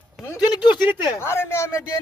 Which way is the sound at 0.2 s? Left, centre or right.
Centre.